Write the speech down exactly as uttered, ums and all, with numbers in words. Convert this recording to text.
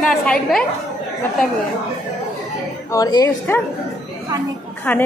Side bag मतलब है, और ये उसका खाने खाने।